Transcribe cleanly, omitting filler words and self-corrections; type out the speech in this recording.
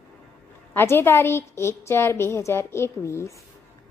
આજે તારીખ 1/4/2021.